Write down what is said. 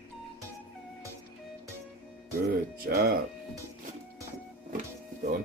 Good job. Don't.